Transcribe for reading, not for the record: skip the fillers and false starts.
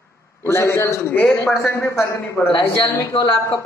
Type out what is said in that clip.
कुछ नहीं, कुछ नहीं। 1% भी फर्क नहीं पड़ा। लाइजॉल में केवल आपका।